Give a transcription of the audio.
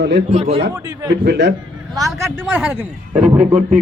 দলের footballer, midfielder. লাল card দিমু আর হারে দিমু। রেফারি কর্তৃক।